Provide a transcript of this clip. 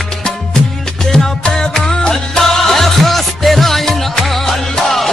कंदील तेरा पैगाम है, खास तेरा इनाम।